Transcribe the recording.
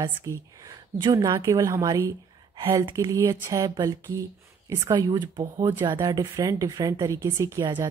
की, जो ना केवल हमारी हेल्थ के लिए अच्छा है बल्कि इसका यूज बहुत ज़्यादा डिफरेंट डिफरेंट तरीके से किया जाता।